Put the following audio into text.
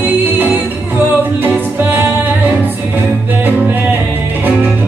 The road leads back to you, baby.